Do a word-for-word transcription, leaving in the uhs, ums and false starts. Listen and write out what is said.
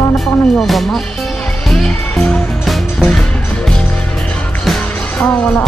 Hanap ako ng yoga mat. Ah, wala.